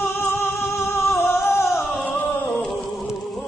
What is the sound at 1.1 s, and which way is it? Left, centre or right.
Music, left.